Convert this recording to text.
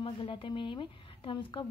गलत है मेरे में, तो हम इसको।